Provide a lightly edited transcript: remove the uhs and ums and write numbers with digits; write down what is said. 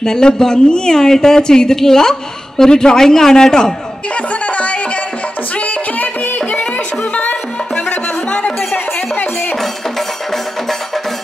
നല്ല ഭംഗിയായിട്ട് ചെയ്തിട്ടുള്ള ഒരു ഡ്രോയിങ് ആണ് കേട്ടോ. വികസന നായകൻ ശ്രീ KB Ganesh Kumar, നമ്മുടെ ബഹുമാനപ്പെട്ട MLA.